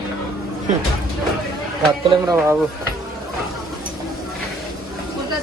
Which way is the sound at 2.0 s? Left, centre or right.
Centre.